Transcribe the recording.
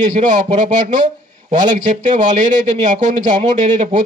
చేసిరో ఆ పొరపాటును వాళ్ళకి చెప్తే వాళ్ళు ఏదైతే మీ అకౌంట్ నుంచి అమౌంట్ ఏదైతే